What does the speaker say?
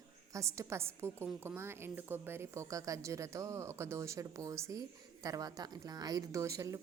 First పసుపు, కుంకుమ, ఎండు కొబ్బరి, పోక ఖర్జూరతో ఒక దోసెడు పోసి తర్వాత ఇట్లా 5 దోశలు.